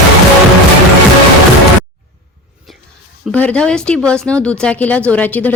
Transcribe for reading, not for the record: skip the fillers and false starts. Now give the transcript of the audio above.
भरधाव एसटी बसनं दुचाकीला जोराची धडक.